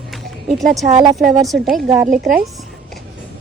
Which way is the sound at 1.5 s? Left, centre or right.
Centre.